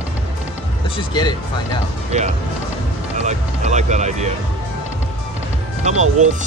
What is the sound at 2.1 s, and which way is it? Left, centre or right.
Speech, right.